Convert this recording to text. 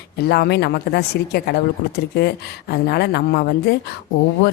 எல்லாமே நமக்கு தான் சிரிக்க கடவுள் கொடுத்துருக்கு. அதனால் நம்ம வந்து ஒவ்வொரு.